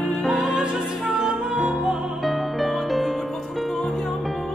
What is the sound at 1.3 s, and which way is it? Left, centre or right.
Music, right.